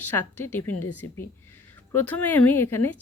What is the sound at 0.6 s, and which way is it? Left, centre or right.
Speech, left.